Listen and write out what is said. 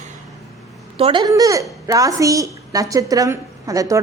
தொடர்ந்து ராசி நட்சத்திரம் அதை.